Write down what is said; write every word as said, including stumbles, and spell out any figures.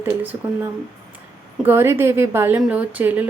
తెలుసుకుందాం. గౌరీదేవి బాల్యంలో చేలలో.